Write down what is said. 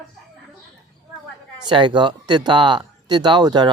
下一个သစ်သားသစ်သားကိုကြတေ